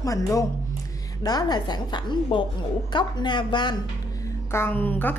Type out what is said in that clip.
Mình luôn. Đó là sản phẩm bột ngũ cốc Navan. Còn có.